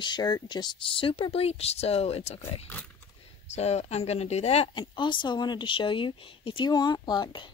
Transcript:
Shirt just super bleached, so it's okay. So I'm gonna do that. And also I wanted to show you, if you want like